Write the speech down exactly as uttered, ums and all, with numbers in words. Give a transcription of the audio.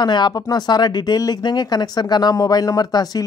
है। आप अपना सारा डिटेल लिख देंगे, कनेक्शन का नाम, मोबाइल नंबर, तहसील।